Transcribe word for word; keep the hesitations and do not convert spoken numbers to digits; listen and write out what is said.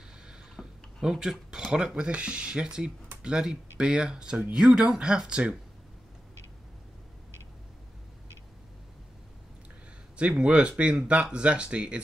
We'll just put up with this shitty bloody beer so you don't have to. It's even worse, being that zesty, it's